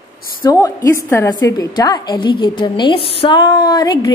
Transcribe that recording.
सो इस तरह से बेटा एलिगेटर ने सारे।